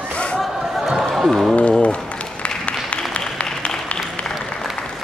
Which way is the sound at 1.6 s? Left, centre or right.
Left.